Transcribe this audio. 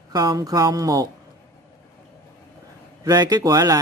001. Ra kết quả là.